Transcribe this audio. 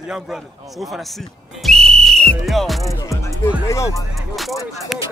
Young brother. So we finna see. Yo, let go.